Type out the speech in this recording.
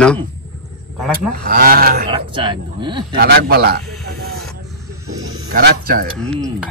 কাড়াক না? হ্যাঁ, কাড়াক চা একদম। কারাক বালা কারাক চায়।